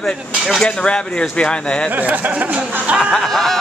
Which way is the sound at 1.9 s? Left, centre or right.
Right.